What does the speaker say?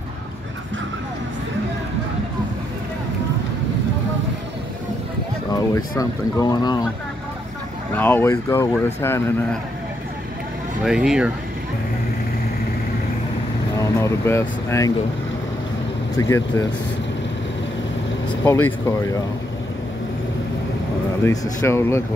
There's always something going on. And I always go where it's happening at. Right here. I don't know the best angle to get this. It's a police car, y'all. Or at least it sure look